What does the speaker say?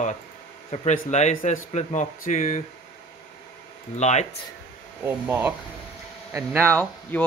So press laser split mark 2 light or mark, and now you will